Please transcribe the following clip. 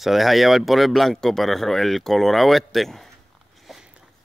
Se deja llevar por el blanco, pero el colorado este.